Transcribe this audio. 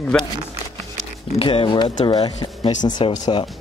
Okay, we're at the rec. Mason, say what's up.